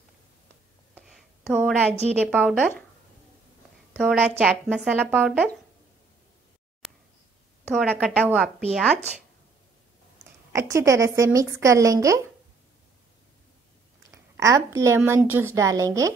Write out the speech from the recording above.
थोड़ा जीरे पाउडर, थोड़ा चाट मसाला पाउडर, थोड़ा कटा हुआ प्याज। अच्छी तरह से मिक्स कर लेंगे। अब लेमन जूस डालेंगे।